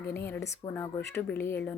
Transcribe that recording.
ಹಾಗೆಯೇ 2 ಸ್ಪೂನ್ ಆಗುವಷ್ಟು ಬಿಳಿ ಎಳ್ಳು.